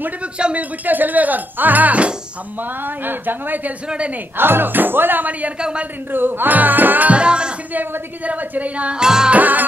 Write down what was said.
ముడి భిక్ష మీరు పుట్టే సెలవే కాదు. అమ్మా ఈ జంగమయ్య తెలిసినోడని. అవును. పోదామని వెనక మళ్ళీ రిండ్రు. పోదామని శ్రీదేవి వదికి జర వచ్చిరైనా.